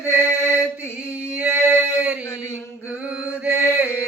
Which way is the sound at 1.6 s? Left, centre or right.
Left.